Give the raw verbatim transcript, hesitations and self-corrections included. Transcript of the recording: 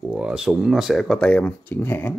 Của súng nó sẽ có tem chính hãng.